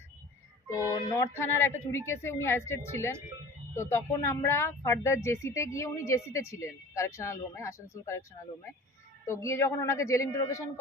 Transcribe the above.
তো নর্থ থানার একটা চুরি কেসে উনি অ্যারেস্টেড ছিলেন। তো তখন আমরা ফার্দার জেসিতে গিয়ে, উনি জেসিতে ছিলেন কারেকশনাল হোমে, আসানসোল কারেকশনাল হোমে। তো গিয়ে যখন ওনাকে জেল ইন্টারোগেশন।